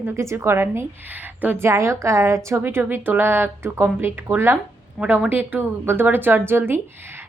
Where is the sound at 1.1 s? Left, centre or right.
Right.